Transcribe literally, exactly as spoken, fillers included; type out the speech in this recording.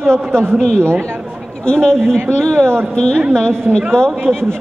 Οκτωβρίου είναι διπλή εορτή με εθνικό και θρησκευτικό.